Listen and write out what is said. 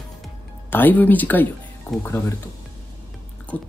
だいぶ短いよね、こう比べると。こっ